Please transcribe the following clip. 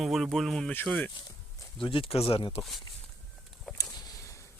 Волейбольному м'ячові до дідька зерняток.